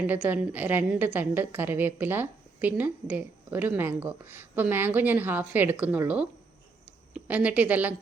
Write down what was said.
രണ്ട് തണ്ട് കറിവേപ്പില, പിന്നെ ഒരു മാംഗോ. അപ്പോൾ മാംഗോ ഞാൻ ഹാഫേ എടുക്കുന്നുള്ളൂ. എന്നിട്ട് ഇതെല്ലാം